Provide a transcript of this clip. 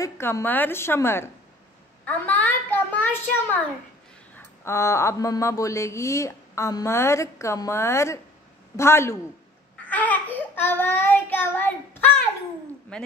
कमर शमर। अमर कमर शमर। अब मम्मा बोलेगी अमर कमर भालू। अमर कमर भालू। मैंने।